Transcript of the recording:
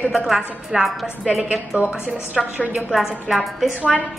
To the Classic Flap, mas delicate to kasi mas structured yung Classic Flap. This one